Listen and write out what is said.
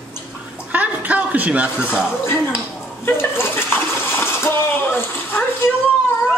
How could she mess this up? Whoa! Are you all right?